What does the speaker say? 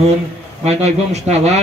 Mas nós vamos estar lá.